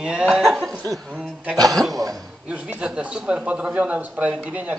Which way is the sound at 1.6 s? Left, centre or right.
Centre.